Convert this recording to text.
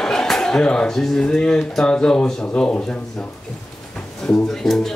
没有啊，其实是因为大家知道我小时候偶像是谁。